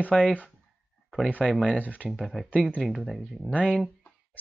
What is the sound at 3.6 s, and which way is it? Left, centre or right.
Speech, centre.